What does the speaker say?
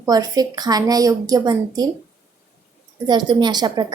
Perfect खाण्यायोग्य बनतील जर तुम्ही अशा प्रकारे.